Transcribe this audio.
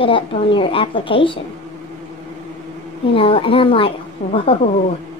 Up on your application. You know, and I'm like, whoa.